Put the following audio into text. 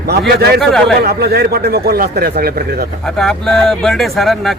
मग आपला जाहीर धोका झालाय. आपला जाहीर पाठिंबा कोणाला असणार या सगळ्या प्रक्रियेत आता? आता आपलं बर्डे सरांना.